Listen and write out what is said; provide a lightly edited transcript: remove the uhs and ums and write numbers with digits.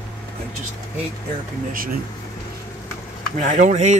I just hate air conditioning. I mean, I don't hate